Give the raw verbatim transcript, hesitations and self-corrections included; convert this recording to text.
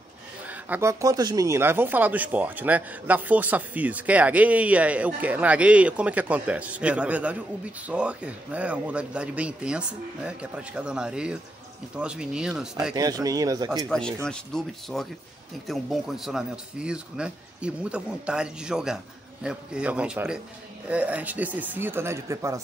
Agora, quantas meninas? Aí vamos falar do esporte, né? Da força física. É areia? É o quê? É na areia? Como é que acontece? Explica. É, na verdade, o beach soccer, né, é uma modalidade bem intensa, né, que é praticada na areia. Então as meninas, né, Aí tem as meninas aqui, as praticantes do beach soccer tem que ter um bom condicionamento físico, né, e muita vontade de jogar, né, porque realmente pre, é, a gente necessita, né, de preparação.